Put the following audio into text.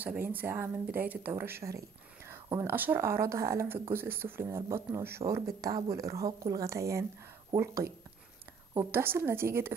ساعة من بداية الدورة الشهرية. ومن أشهر أعراضها ألم في الجزء السفلي من البطن والشعور بالتعب والإرهاق والغثيان والقيء. وبتحصل نتيجة.